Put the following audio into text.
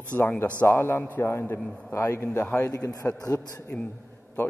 Sozusagen das Saarland ja in dem Reigen der Heiligen vertritt im